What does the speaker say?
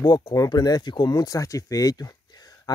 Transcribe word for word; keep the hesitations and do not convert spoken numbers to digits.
Boa compra, né? Ficou muito satisfeito.